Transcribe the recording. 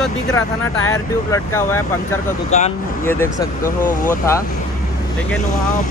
तो दिख रहा था ना टायर ट्यूब लटका हुआ है, पंक्चर का दुकान, ये देख सकते हो वो था, लेकिन वहाँ।